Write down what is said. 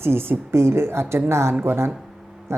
40 ปีหรืออาจจะนานกว่านั้นนะ